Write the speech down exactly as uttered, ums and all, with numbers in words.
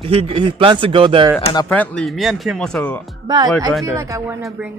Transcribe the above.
He he plans to go there, and apparently me and Kim also were going But I feel there. Like I wanna bring